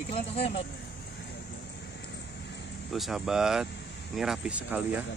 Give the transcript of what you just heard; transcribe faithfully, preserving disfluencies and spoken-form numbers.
Tuh sahabat, ini rapi sekali ya.